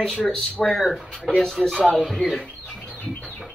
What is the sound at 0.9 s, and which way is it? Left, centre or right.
Speech, centre.